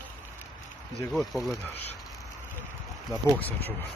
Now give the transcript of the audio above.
Gdje god pogledaš, da Bog sačuva.